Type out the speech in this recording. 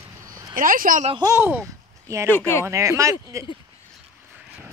And I found a hole. Yeah, don't go in there. It might.